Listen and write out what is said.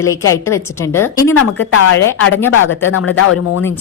ലേക്കായിട്ട് വെച്ചിട്ടുണ്ട്. ഇനി നമുക്ക് താഴെ അടഞ്ഞ ഭാഗത്ത് നമ്മളിതാ ഒരു 3 ഇഞ്ച്.